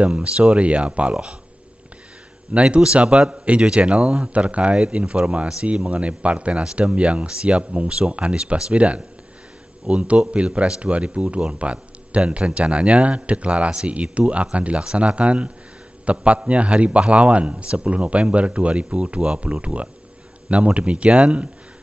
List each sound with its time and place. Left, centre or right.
0.0 s a man's voice: right
2.8 s a man's voice: right